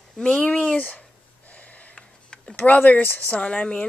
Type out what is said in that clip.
Mimi's brother's son,